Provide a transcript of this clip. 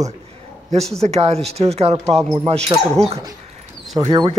This is the guy that still's got a problem with my Shepherd Hookah. So here we go.